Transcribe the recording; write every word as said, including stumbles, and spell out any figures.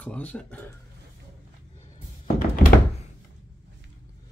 Closet.